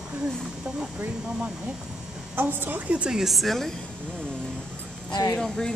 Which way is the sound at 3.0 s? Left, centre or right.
Centre.